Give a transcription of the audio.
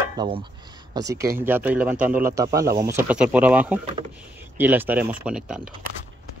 la bomba. Así que ya estoy levantando la tapa, la vamos a pasar por abajo y la estaremos conectando.